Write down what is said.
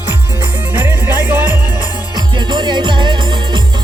नरेश गायकवाड स्टेजवर यायचं आहे.